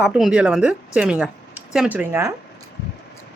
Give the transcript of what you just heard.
சாப்பிட்டு உண்டியலை வந்து சேமிங்க, சேமிச்சு வைங்க.